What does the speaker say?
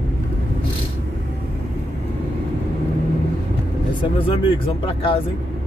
Esse é, meus amigos, vamos pra casa, hein?